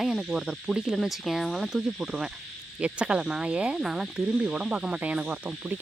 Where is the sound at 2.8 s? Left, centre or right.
Centre.